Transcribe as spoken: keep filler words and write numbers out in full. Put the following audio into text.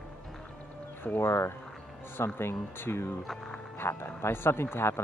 for something to happen. By something to happen,